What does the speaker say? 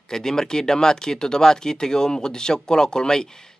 Kadib markii dhammaadkii toddobaadkii tegay oo Muqdisho kula kulmay.